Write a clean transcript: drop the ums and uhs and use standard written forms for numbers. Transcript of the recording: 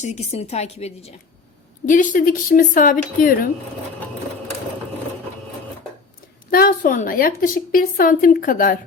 Çizgisini takip edeceğim. Girişte dikişimi sabitliyorum. Daha sonra yaklaşık 1 santim kadar.